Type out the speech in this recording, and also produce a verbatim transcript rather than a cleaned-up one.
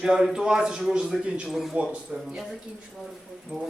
Я орієнтувався, що ви вже закінчили роботу з тим. Я закінчила роботу. Ну,